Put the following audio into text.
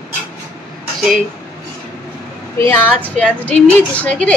সেই পেঁয়াজ পেঁয়াজ ডিম নিয়েছিস নাকি রে?